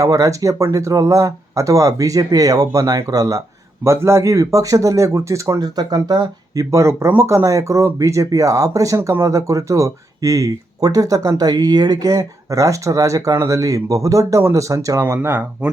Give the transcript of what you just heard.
ಯಾವ ರಾಜಕೀಯ ಪಂಡಿತರು ಅಲ್ಲ ಅಥವಾ ಬಿಜೆಪಿಯ ಯಾವೊಬ್ಬ ನಾಯಕರು ಅಲ್ಲ. ಬದಲಾಗಿ ವಿಪಕ್ಷದಲ್ಲೇ ಗುರುತಿಸಿಕೊಂಡಿರ್ತಕ್ಕಂಥ ಇಬ್ಬರು ಪ್ರಮುಖ ನಾಯಕರು ಬಿಜೆಪಿಯ ಆಪರೇಷನ್ ಕಮಲದ ಕುರಿತು ಈ ಕೊಟ್ಟಿರ್ತಕ್ಕಂಥ ಈ ಹೇಳಿಕೆ ರಾಷ್ಟ್ರ ರಾಜಕಾರಣದಲ್ಲಿ ಬಹುದೊಡ್ಡ ಒಂದು ಸಂಚಲನವನ್ನು.